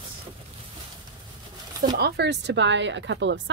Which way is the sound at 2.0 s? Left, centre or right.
Right.